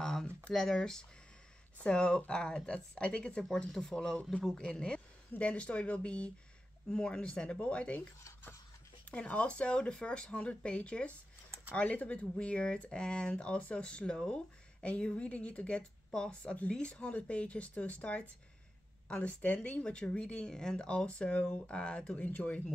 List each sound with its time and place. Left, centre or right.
0.0 s a sound: centre
0.5 s speech: centre
1.8 s speech: left
3.4 s speech: centre; by 8.1 s left
9.1 s speech: left